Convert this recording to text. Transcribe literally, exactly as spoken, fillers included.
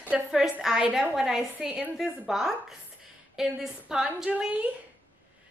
The first item what I see in this box, in this spongily.